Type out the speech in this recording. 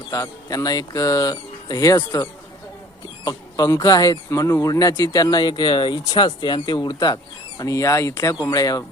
त्यांना एक हे असतं की पंख आहेत म्हणून उडण्याची त्यांना एक इच्छा असते आणि ते उडतात. आणि या इथल्या कोंबड्या या.